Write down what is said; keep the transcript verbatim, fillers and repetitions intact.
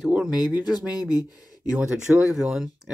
Or maybe, just maybe, you want to chill like a villain.